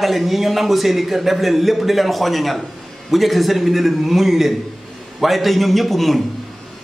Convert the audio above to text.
Leen ñii ñu nangu seeni kër, def leen lépp, di leen xoñoñal. Bu njëkk si sëriñ bi ne leen muñ leen, waaye tey ñoom ñëpp muñ.